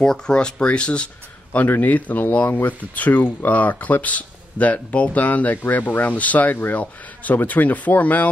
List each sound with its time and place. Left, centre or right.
0.0 s speech: centre
1.5 s speech: left